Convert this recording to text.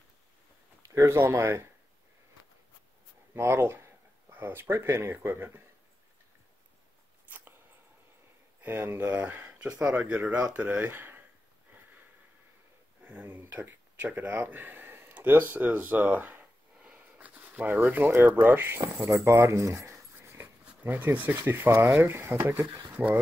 Here's all my model spray painting equipment. And just thought I'd get it out today and check it out. This is my original airbrush that I bought in 1965, I think it was.